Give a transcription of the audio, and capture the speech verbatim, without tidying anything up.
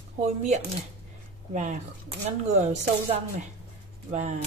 Hôi miệng này và ngăn ngừa sâu răng này và.